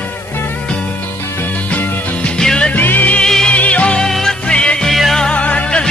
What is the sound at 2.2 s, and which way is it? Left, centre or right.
Music, centre.